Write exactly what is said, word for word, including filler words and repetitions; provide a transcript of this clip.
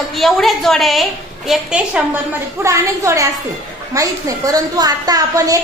की एवढ्याच जोड्या आहे एक ते शंभर मध्ये. पुढे अनेक जोड्या असतील, माहीत नाही, परंतु आता आपण एक.